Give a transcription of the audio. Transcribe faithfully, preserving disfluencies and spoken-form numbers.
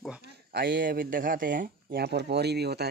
आइए अभी दिखाते हैं, यहाँ पर पोहरी भी होता है।